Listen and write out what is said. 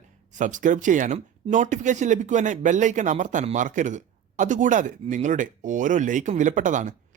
Subscribe ചെയ്യാനും notification ലഭിക്കുവാനായി bell icon അമർത്താനും മറക്കരുത്. അതുകൂടാതെ നിങ്ങളുടെ ഓരോ ലൈക്കും വിലപ്പെട്ടതാണ്.